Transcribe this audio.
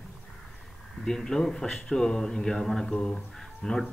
దీంట్లో ఫస్ట్ ఇంకా మనకు నోట్.